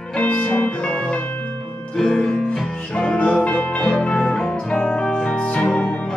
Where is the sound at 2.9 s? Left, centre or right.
Left.